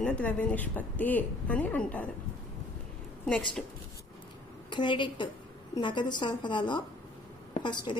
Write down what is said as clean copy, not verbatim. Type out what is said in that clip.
ద్రవ్య నిష్పత్తి అని అంటారు. నెక్స్ట్ క్రెడిట్, నగదు సరఫరాలో ఫస్ట్.